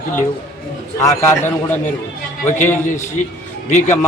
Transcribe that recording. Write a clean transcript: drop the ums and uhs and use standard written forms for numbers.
లేవు. ఆ కార్డులను కూడా మీరు ఒకే చేసి మీకు.